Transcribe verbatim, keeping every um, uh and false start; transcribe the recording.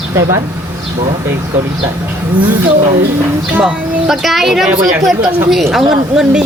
ไต้หวัน บอกว่าไปเกาหลีใต้ บอก ปากกาน้ำซุปเพื่อตรงที่ เอาเงินเงินดี